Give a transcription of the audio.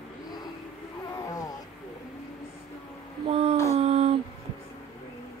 Mom.